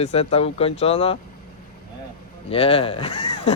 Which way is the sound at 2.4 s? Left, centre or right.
Centre.